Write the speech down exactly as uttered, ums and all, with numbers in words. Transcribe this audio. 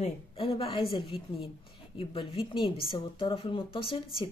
تمام. أنا بقى عايزه ال V اتنين، يبقى ال V اتنين بتساوي الطرف المتصل ستة.